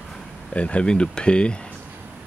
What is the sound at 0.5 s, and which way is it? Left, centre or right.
Speech, left.